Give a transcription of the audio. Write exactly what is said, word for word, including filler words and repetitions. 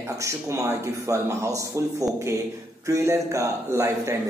अक्षय कुमार की film Housefull four के trailer का लाइफ टाइम।